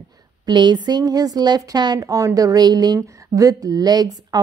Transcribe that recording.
Placing his left hand on the railing with legs